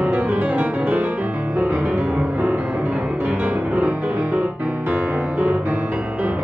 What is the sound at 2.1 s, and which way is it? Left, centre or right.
Music, right.